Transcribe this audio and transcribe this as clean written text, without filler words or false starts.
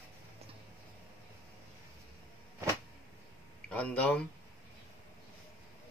Random.